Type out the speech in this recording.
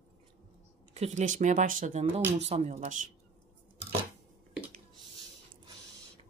Kötüleşmeye başladığında umursamıyorlar.